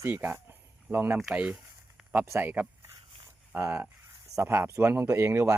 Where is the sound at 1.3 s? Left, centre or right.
Centre.